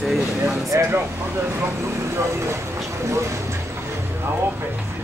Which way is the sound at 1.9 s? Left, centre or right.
Right.